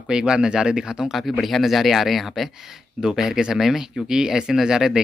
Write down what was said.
आपको एक बार नज़ारे दिखाता हूँ, काफ़ी बढ़िया नज़ारे आ रहे हैं यहाँ पे दोपहर के समय में, क्योंकि ऐसे नज़ारे।